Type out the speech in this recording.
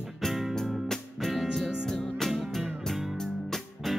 I just don't know.